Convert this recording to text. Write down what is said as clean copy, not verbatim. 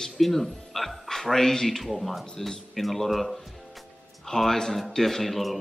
It's been a crazy 12 months. There's been a lot of highs and definitely a lot of